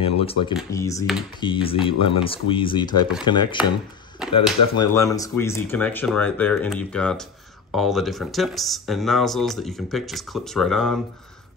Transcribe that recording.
And it looks like an easy peasy lemon squeezy type of connection. That is definitely a lemon squeezy connection right there. And you've got all the different tips and nozzles that you can pick, just clips right on.